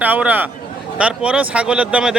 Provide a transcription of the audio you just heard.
টাওরা, তারপরও ছাগলের দামে।